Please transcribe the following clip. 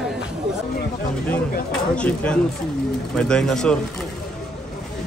Kambing, chicken, may dinosaur.